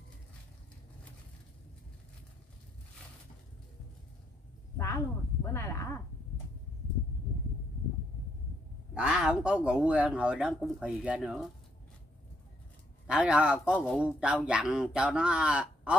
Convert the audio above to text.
Đã luôn rồi, bữa nay đã rồi. Đã không có rượu hồi đó cũng phì ra nữa. Tao ra có rượu tao dằn cho nó.